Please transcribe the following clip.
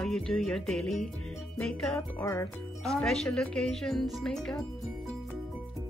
You do your daily makeup or special occasions makeup?